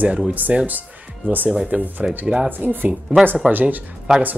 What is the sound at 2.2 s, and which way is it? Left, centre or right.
Speech, centre.